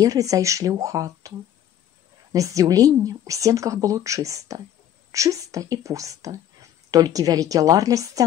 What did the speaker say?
Зайшлі ў хату. На здзіўленне, у сенках было чыста, чыста і пуста. Толькі вялікі лар ля сцяны.